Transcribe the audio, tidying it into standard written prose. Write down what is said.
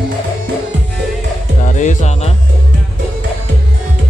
Dari sana.